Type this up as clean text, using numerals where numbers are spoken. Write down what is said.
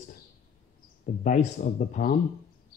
The base of the palm.